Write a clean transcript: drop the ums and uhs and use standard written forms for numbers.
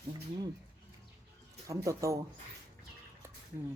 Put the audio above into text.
คำโตๆ